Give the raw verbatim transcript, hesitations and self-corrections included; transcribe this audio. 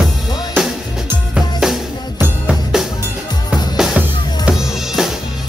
我已经不再是那枯萎的花朵。